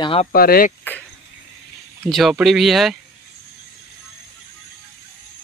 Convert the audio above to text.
यहाँ पर एक झोपड़ी भी है।